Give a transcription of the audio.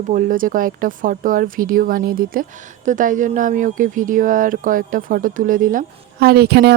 বললো যে কয়েকটা ফটো আর ভিডিও বানিয়ে দিতে, তো তাই জন্য আমি ওকে ভিডিও আর কয়েকটা ফটো তুলে দিলাম। আর এখানে।